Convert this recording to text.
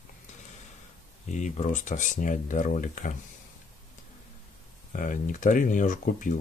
И просто снять для ролика. Нектарины я уже купил.